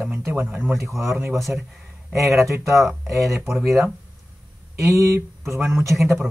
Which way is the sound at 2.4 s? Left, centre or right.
Right.